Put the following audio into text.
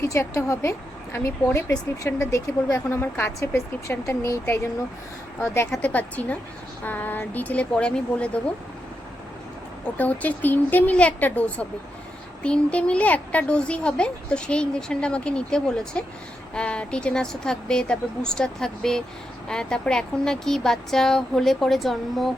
কিছু একটা হবে। আমি পরে প্রেসক্রিপশানটা দেখে বলবো, এখন আমার কাছে প্রেসক্রিপশানটা নেই তাই জন্য দেখাতে পাচ্ছি না। ডিটেলে পরে আমি বলে দেবো। ওটা হচ্ছে তিনটে মিলে একটা ডোজ হবে, তিনটে মিলে একটা ডোজই হবে। তো সেই ইঞ্জেকশানটা আমাকে নিতে বলেছে। টিটেনাসও থাকবে, তারপর বুস্টার থাকবে, তারপর এখন নাকি বাচ্চা হলে পরে জন্ম